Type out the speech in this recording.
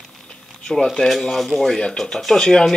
Sulatellaan voi ja tosiaan.